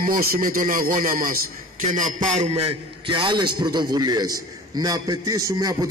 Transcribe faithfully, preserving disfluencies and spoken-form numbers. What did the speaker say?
Δυναμώσουμε τον αγώνα μας και να πάρουμε και άλλες πρωτοβουλίες. Να απαιτήσουμε από